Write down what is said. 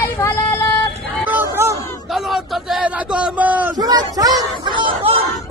ভালো লোক। গণতন্ত্রের আগমন। শুভেচ্ছা।